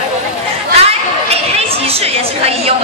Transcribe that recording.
来，哎，黑骑士也是可以用。